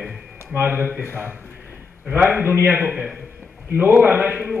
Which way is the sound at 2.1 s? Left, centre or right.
Right.